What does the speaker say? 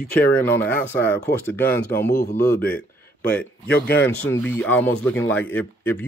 You carrying on the outside, of course the gun's gonna move a little bit, but your gun shouldn't be almost looking like if you